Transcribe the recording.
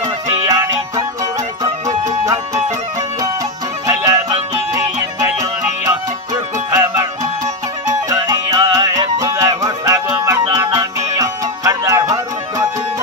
سردار فاروق۔